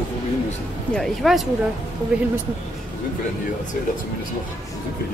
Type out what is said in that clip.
Wo wir hin müssen. Ja, ich weiß, wo wir hin müssen. Wo sind wir denn hier? Erzähl da zumindest noch. Wo sind wir hier?